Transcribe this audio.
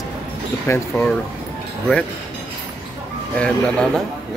The pan for bread and banana.